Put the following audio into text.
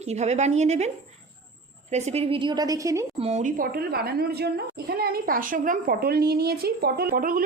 কিভাবে বানিয়ে নেবেন রেসিপির ভিডিওটা দেখে নিন। মৌরি পটল বানানোর জন্য এখানে আমি 500 গ্রাম পটল নিয়ে নিয়েছি। পটলগুলো